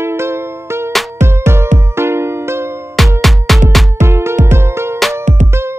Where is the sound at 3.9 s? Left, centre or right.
Right.